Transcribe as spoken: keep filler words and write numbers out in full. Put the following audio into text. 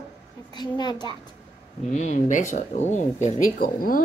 Canadá. Mmm, besos. Uh, qué rico. Mm.